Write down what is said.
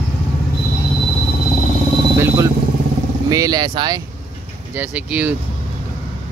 बिल्कुल मेल ऐसा है जैसे कि।